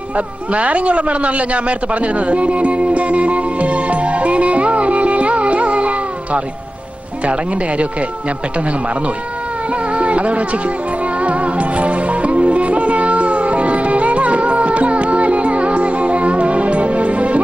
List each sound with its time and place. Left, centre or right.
0.2 s a man's voice: right
9.9 s speech: right
11.2 s music: right